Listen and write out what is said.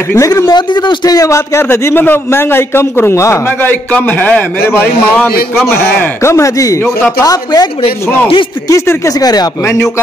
लेकिन मोदी जी तो उस टाइम ये बात कह रहे थे जी मैं तो महंगाई कम करूंगा। महंगाई कम है मेरे भाई, मान कम है, कम है जी। आप एक मिनट सुनो, किस तरीके से कह रहे हैं आप? मैं न्यू।